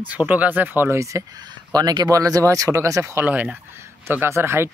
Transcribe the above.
ছোট গাছে ফল হয়েছে। অনেকে বলে যে ভাই ছোট গাছে ফল হয় না, তো গাছের হাইট।